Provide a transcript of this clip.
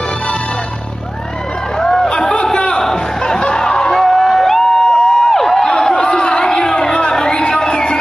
I fucked up! Yo, Brussels, I hope you don't mind, but we jumped into